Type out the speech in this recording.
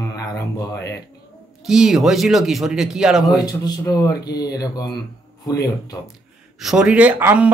আরম্ভ হয় আর কি। কি হয়েছিল, কি শরীরে কি আরম্ভ হয়েছিল? ছোট ছোট আর কি এরকম ফুলে উঠতো শরীরে।